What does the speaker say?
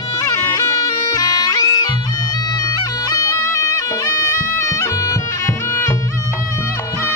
(no speech)